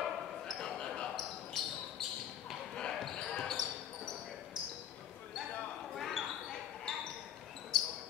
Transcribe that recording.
Let's move around. Stay active.